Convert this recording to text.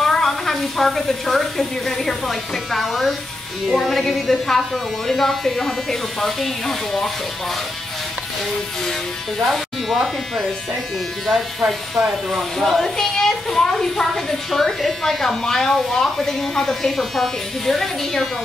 I'm gonna have you park at the church because you're gonna be here for like 6 hours. Yeah. Or I'm gonna give you the pass for the loading dock so you don't have to pay for parking and you don't have to walk so far. Thank you. Because I would be walking for a second because I parked probably at the wrong lot. Well, the thing is, tomorrow if you park at the church, it's like a mile walk, but then you won't have to pay for parking because you're gonna be here for a